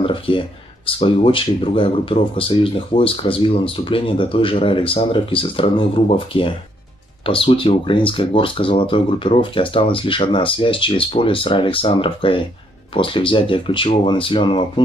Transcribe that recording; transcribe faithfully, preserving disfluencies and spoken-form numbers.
В свою очередь, другая группировка союзных войск развила наступление до той же Рай-Александровки со стороны Врубовки. По сути, у украинской горско-золотой группировки осталась лишь одна связь через поле с Рай-Александровкой. После взятия ключевого населенного пункта